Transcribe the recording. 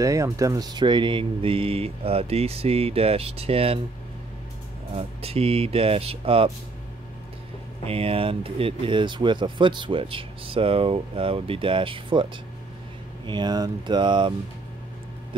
Today I'm demonstrating the DC-10 T-up, and it is with a foot switch, so it would be dash foot. And